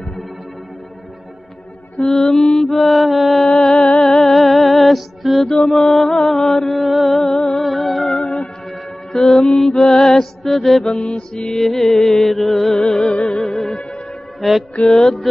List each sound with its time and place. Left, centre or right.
2.0 s mantra: centre
3.4 s music: centre
10.9 s mantra: left
11.5 s music: centre